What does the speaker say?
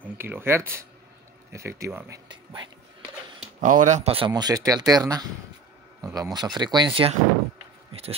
1 kilohertz, efectivamente. Bueno, ahora pasamos este alterna, nos vamos a frecuencia. Este es